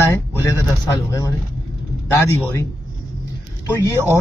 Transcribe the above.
है? बोलेगा 10 साल हो गए मरे, दादी बोरी। तो ये।